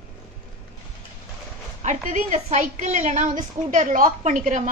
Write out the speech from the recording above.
அடுத்தது இந்த சைக்கிள் இல்லைனா வந்து ஸ்கூட்டர் லாக் பண்ணிக்கிற